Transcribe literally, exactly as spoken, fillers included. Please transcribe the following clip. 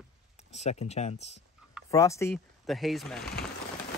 Second chance. Frosty the Hazeman.